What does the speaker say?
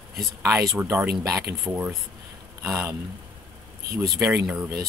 His eyes were darting back and forth. He was very nervous.